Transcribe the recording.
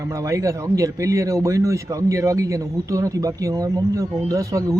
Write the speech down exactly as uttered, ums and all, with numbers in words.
હમણાં વાગ્યા છે અગિયાર. પહેલી વાર એવું બન્યું છે કે અગિયાર વાગી ગયા ને હું તો નથી. બાકી હું એમ સમજો કે હું દસ વાગે.